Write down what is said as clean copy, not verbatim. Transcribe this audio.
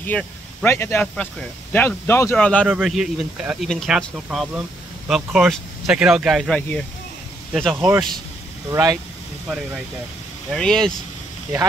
Here, right at the Alfresco area. Dogs are allowed over here, even cats, no problem. But of course, check it out, guys, right here. There's a horse right in front of me right there. There he is. Say hi.